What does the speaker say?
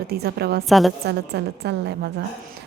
परतीचा प्रवास चालत चालत चालत चालला आहे माझा.